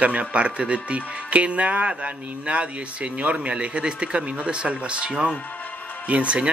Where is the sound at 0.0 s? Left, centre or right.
Right.